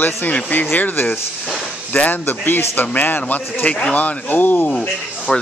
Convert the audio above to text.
Listening, if you hear this, Dan the Beast, the man, wants to take you on. Ooh, for